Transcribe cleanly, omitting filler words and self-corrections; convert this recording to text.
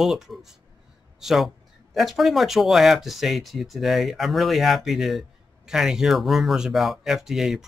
Bulletproof. So that's pretty much all I have to say to you today. I'm really happy to kind of hear rumors about FDA.